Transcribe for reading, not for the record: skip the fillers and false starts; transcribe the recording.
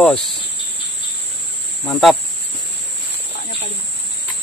Bos. Mantap. Paknya paling.